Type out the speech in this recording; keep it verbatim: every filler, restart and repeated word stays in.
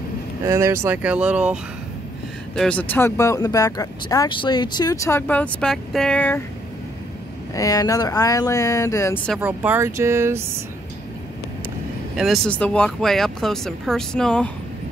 And then there's like a little, there's a tugboat in the back, actually two tugboats back there, and another island and several barges. And this is the walkway up close and personal.